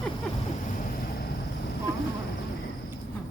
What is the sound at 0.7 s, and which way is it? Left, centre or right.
Vehicle, left.